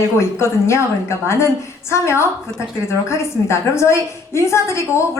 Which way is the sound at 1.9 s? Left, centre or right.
Left.